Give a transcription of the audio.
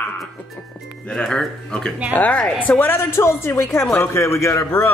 Did that hurt? Okay. No. All right, so what other tools did we come with? Okay, we got a brush.